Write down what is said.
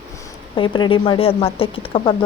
Pipe ready ಮಾಡಿ ಅದು ಮತ್ತೆ ಕಿತ್ಕೊಬಾರ್ದು.